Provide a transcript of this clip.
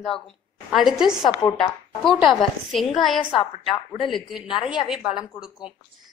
அடுத்து சப்போட்டா. சப்போட்டாவை செங்காயா சாப்பிட்டா உடலுக்கு நிறையவே பலம் கொடுக்கும்.